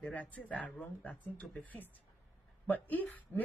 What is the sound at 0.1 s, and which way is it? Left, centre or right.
A man's voice, left.